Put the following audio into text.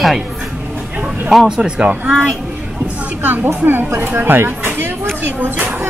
はい。ああ、そうですか。はい。1時間5分遅れております。15時50分。